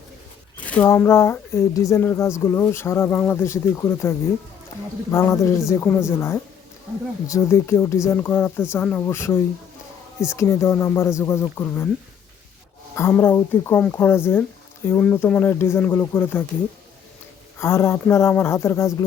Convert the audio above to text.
তো আমরা এই ডিজাইনের কাজগুলো সারা বাংলাদেশেতেই করে থাকি, বাংলাদেশের যে কোনো জেলায়। যদি কেউ ডিজাইন করাতে চান অবশ্যই স্ক্রিনে দেওয়া নাম্বারে যোগাযোগ করবেন। আমরা অতি কম খরচে এই উন্নত মানের ডিজাইনগুলো করে থাকি। আর আপনারা আমার হাতের কাজগুলো।